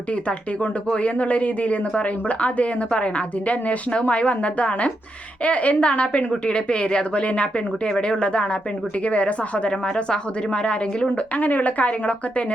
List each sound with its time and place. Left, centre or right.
0.3 s speech: left
11.3 s speech: left